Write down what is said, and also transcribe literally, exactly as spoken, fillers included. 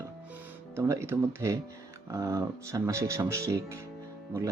তোমরা ইতিমধ্যে ষান্মাসিক সামষ্টিক মূল্যায়ন।